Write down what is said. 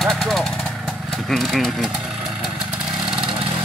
D'accord.